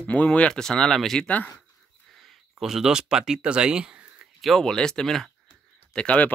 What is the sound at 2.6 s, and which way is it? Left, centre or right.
Speech, centre.